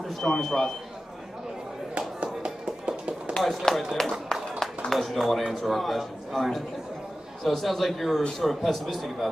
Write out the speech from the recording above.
The strongest roster. All right, stay right there. Unless you don't want to answer our questions. All right. So it sounds like you're sort of pessimistic about